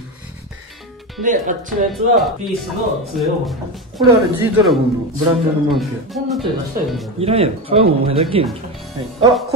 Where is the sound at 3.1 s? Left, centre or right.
Centre.